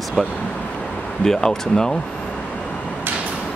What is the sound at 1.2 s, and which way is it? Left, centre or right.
Speech, centre.